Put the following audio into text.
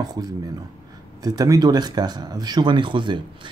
ממנו. זה תמיד הולך ככה. אז שוב אני חוזר.